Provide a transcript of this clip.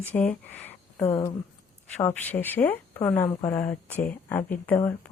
তো সব শেষে প্রণাম করা হচ্ছে আবির দেওয়ার।